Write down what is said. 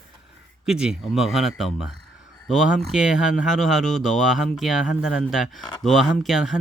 그지? 엄마가 화났다, 엄마. 너와 함께한 하루하루, 너와 함께한 한 달 한 달, 너와 함께한 한.